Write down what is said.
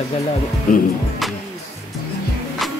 Tagalog.